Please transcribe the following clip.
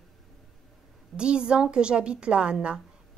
10 ans que j'habite là, Anna.